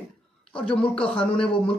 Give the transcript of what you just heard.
और जो मुल्क का कानून है वो मुल्क।